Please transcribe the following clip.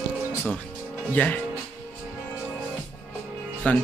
So, yeah. Thank